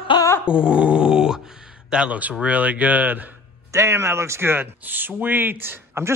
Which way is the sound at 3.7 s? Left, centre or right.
Right.